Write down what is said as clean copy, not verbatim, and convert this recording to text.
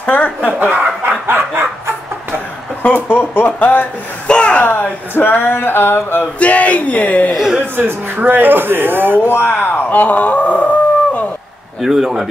Turn of events. What? Fuck! Turn of events. Dang it! This is crazy. Wow. Oh. You really don't want to